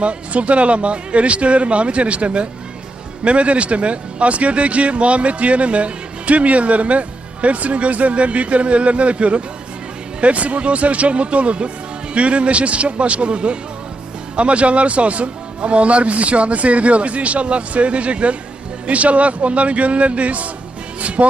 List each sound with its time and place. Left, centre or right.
0.0 s a man's voice: right